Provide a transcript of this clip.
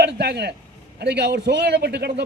எடுத்தாங்க. அன்னைக்கு அவர் சுகவீனப்பட்டு கிடந்த.